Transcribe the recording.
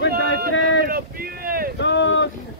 Cuenta de 3, 2.